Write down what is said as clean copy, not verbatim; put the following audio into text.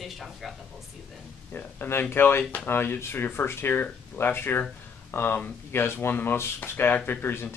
Stay strong throughout the whole season. Yeah, and then Kelly, so your first year last year, you guys won the most SCIAC victories in